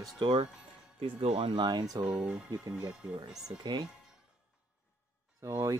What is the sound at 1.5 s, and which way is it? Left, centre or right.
Speech, right.